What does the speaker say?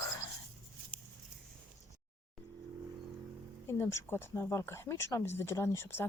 Inny przykład na walkę chemiczną jest wydzielanie substancji.